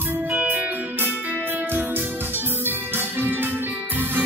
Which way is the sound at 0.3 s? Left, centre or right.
Right.